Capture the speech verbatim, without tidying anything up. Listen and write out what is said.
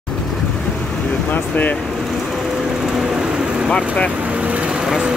девятнадцатое марта.